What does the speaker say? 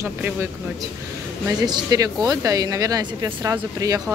Привыкнуть. Мы здесь 4 года, и, наверное, если бы я сразу приехала